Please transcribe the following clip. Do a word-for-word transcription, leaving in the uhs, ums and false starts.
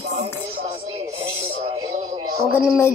We're gonna make.